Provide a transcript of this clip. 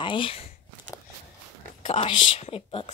Gosh, my book's.